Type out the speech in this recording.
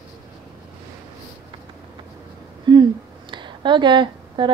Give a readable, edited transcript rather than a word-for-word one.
Okay.